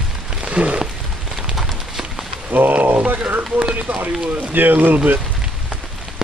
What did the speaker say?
Oh. Like it hurt more than he thought he would. Yeah, a little bit.